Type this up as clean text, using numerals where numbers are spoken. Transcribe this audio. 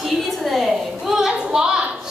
TV today. Ooh, let's watch.